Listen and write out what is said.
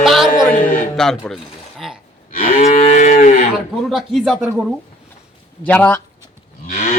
তারপরে নিবে। তারপরে নেবে। হ্যাঁ। আর গরুটা কি জাতের গরু, যারা।